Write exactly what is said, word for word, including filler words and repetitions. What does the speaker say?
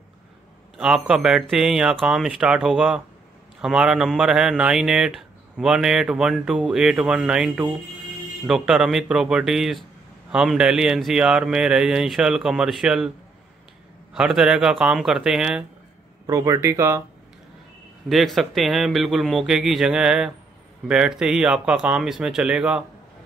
आपका बैठते ही यहाँ काम स्टार्ट होगा। हमारा नंबर है nine eight one eight one two eight one nine two. Doctor Amit properties. हम दिल्ली N C R में रेजिडेंशियल, कमर्शियल हर तरह का काम करते हैं प्रॉपर्टी का। देख सकते हैं, बिल्कुल मौके की जगह है, बैठते ही आपका काम इसमें चलेगा।